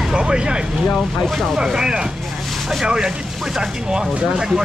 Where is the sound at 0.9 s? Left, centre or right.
Centre.